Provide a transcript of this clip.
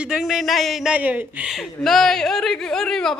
बिदों नै नायै नायै नै ओरै ओरै माबा।